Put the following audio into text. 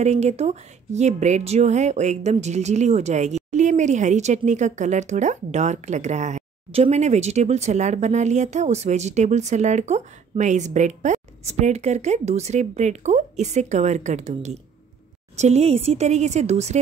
करेंगे तो ये ब्रेड जो है वो एकदम झिलझिली हो जाएगी। इसलिए मेरी हरी चटनी का कलर थोड़ा डार्क लग रहा है। जो मैंने वेजिटेबल सलाद बना लिया था उस वेजिटेबल सलाद को मैं इस ब्रेड पर स्प्रेड कर कर दूसरे ब्रेड को इससे कवर कर दूंगी। चलिए इसी तरीके से दूसरे